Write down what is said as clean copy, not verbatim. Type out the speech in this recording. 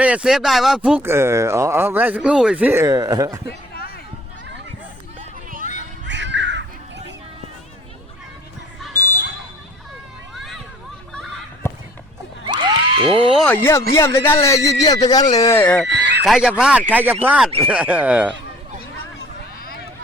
เซฟได้วะฟุก เออ อ๋อ ได้สักลูกสิ เออ โอ้ เยี่ยม เยี่ยมทั้งนั้นเลย เยี่ยม เยี่ยมทั้งนั้นเลย เออ ใครจะพลาด ใครจะพลาด